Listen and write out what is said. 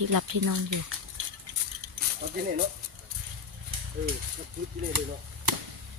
ที่หลับที่นอนอยู่ เอาที่นี่เนาะ เออ ก็พูดที่นี่เลยเนาะ